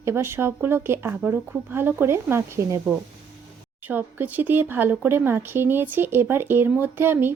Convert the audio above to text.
এবার সবগুলোকে আবারও খুব ভালো করে মাখিয়ে নেব। সব কিছু দিয়ে ভালো করে মাখিয়ে নিয়েছি। এবার এর মধ্যে আমি